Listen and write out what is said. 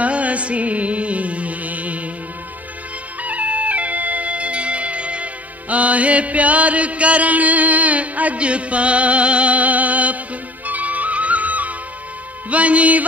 आहे प्यार करण अॼु पाप वञी।